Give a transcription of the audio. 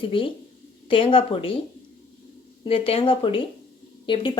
Recipe தேங்காய் பொடி. இந்த தேங்காய் பொடி எப்படி